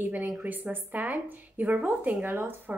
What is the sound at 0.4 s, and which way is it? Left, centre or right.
Speech, right.